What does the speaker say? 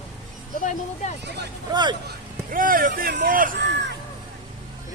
Давай, молодець, давай. Грай! Грай, один може!